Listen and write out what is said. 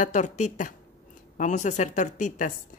Tortita. Vamos a hacer tortitas.